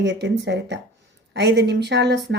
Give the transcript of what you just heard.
పరిగెత్తింది సరిత. 5 నిమిషాల్లో.